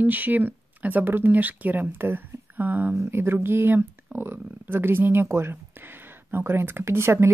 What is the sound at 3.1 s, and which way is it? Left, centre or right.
Speech, right.